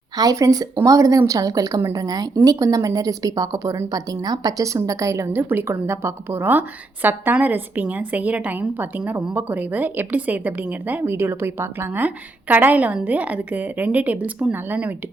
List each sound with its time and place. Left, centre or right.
0.2 s a woman's voice: right
3.9 s a woman's voice: right
5.5 s a woman's voice: right